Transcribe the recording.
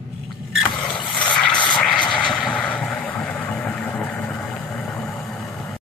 (no speech)